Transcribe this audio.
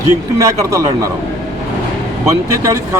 जिंकण्याकरता लढणार आहोत. 45.